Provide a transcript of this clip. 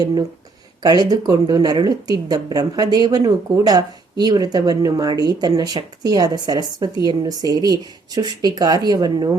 ಕಳೆದುಕೊಂಡು ನರಳುತ್ತಿದ್ದ ಬ್ರಹ್ಮದೇವನೂ ಕೂಡ ಈ ವ್ರತವನ್ನು ಮಾಡಿ ತನ್ನ ಶಕ್ತಿಯಾದ ಸರಸ್ವತಿಯನ್ನು ಸೇರಿ ಸೃಷ್ಟಿ ಕಾರ್ಯವನ್ನು.